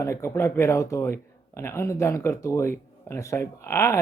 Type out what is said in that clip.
અને કપડાં પહેરાવતો હોય અને અન્નદાન કરતો હોય. અને સાહેબ, આ.